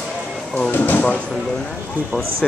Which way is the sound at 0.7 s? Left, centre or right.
Left.